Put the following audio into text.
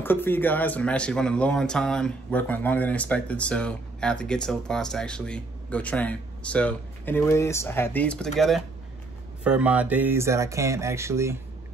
Cook for you guys, but I'm actually running low on time. Work went longer than expected, so I have to get to Laplace to actually go train. So anyways, I had these put together for my days that I can't actually